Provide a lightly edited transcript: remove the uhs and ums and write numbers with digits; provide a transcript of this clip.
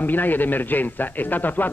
Bambinaia d'emergenza è stato attuato.